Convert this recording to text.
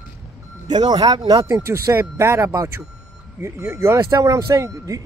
They don't have nothing to say bad about you. You understand what I'm saying?